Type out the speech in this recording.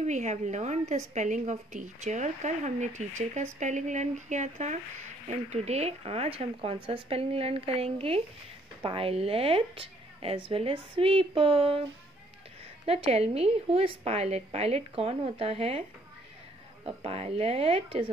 We have learned the spelling of teacher. कल हमने teacher का स्पेलिंग लर्न किया था एंड टुडे आज हम कौन सा स्पेलिंग लर्न करेंगे? Pilot as well as sweeper. Now tell me, who is pilot? Pilot कौन होता है? A pilot is